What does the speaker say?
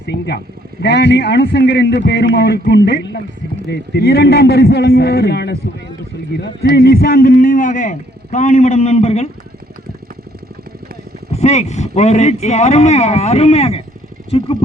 சிங்கம். டேனி அனுசங்கர் என்ற பெயரும் அவருக்கு உண்டு. இரண்டாம் பரிசு வழங்குபவர் ஸ்ரீ நிசாந்த் நினைவாக காணிமடம் நண்பர்கள். 6 ஒரு அருமையாக அருமையாக சுக்கு.